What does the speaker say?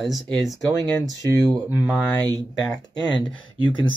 Is going into my back end, you can